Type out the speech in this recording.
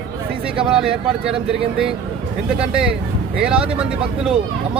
CC కెమెరాలు ఏర్పాటు చేయడం జరిగింది. ఎందుకంటే వేలాది మంది భక్తులు అమ్మ.